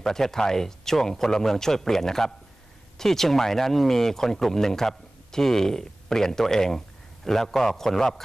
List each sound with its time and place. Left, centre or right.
0.0 s speech: centre